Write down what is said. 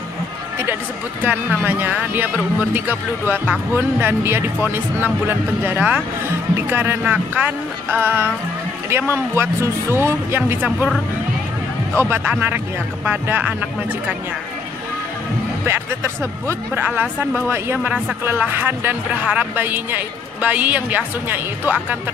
Tidak disebutkan namanya, dia berumur 32 tahun dan dia divonis 6 bulan penjara dikarenakan dia membuat susu yang dicampur obat anarek ya kepada anak majikannya. PRT tersebut beralasan bahwa ia merasa kelelahan dan berharap bayi yang diasuhnya itu akan